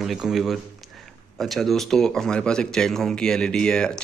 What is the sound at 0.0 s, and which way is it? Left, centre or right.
Speech, centre.